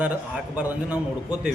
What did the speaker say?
ಹಾಕಬಾರ್ದಂಗೆ ನಾವು ನೋಡ್ಕೋತೇವೆ.